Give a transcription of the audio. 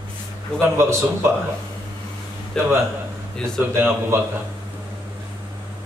Bukan bab sumpah. Coba Yusuf dengan Abu Bakar.